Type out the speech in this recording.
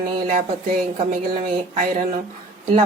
లేకపోతే ఇంకా మిగిలినవి ఐరన్ ఇలా.